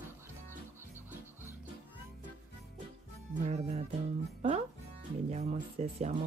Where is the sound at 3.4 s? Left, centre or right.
Right.